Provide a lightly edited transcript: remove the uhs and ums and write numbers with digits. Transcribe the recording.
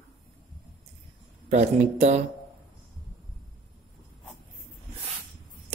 प्राथमिकता।